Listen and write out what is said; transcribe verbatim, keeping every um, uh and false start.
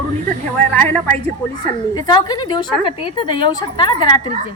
इथं ठेवायला राहायला पाहिजे पोलिसांनी. ते चौकीने देऊ शकत, इथं तर येऊ शकता ना ते रात्रीचे.